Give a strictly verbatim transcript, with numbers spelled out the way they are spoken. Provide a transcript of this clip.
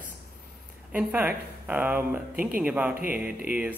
In fact, um, thinking about it is